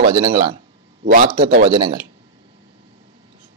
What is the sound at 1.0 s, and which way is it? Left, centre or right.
Speech, right.